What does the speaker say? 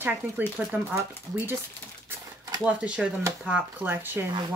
Technically put them up. We'll have to show them the pop collection.